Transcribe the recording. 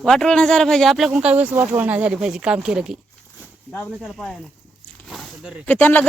वाटोळ नाही झालं पाहिजे आपल्याकडून, काही वस्तू वाटोळ नाही झाली पाहिजे काम केलं की. दाब नाही त्याला पायाने. की त्यांना.